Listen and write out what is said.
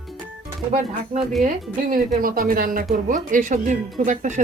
এবার ঢাকনা দিয়ে 2 মিনিটের মতো আমি রান্না করব। এই সবজি খুব একটা।